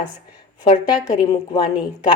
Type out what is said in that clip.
ફરતા કરી મૂકવાની.